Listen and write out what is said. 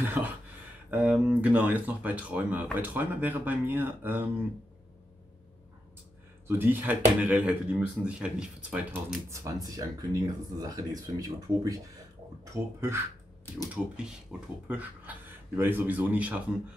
Genau, jetzt noch bei Träume. Bei Träume wäre bei mir so die ich halt generell hätte, die müssen sich halt nicht für 2020 ankündigen. Das ist eine Sache, die ist für mich utopisch, utopisch, nicht utopisch, utopisch. Die werde ich sowieso nie schaffen.